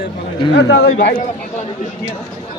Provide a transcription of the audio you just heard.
ভাই।